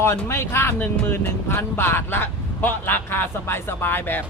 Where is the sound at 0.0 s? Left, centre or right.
Left.